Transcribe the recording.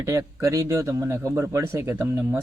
Tag કરી દો તો મને ખબર પડશે કે તમને મસ્ત.